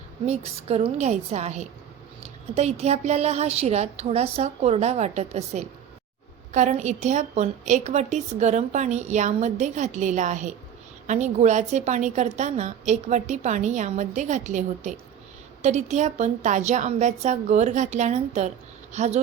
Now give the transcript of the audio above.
Mix करून घ्यायचा आहे. आता इथे आपल्याला हा शिरा थोडासा कोरडा वाटत असेल, कारण इथे आपण एक वाटीच गरम पाणी यामध्ये घातलेलं आहे आणि गुळाचे पाणी करताना एक वाटी पाणी यामध्ये घातले होते. तर इथे आपण ताज्या आंब्याचा गर घातल्यानंतर हा जो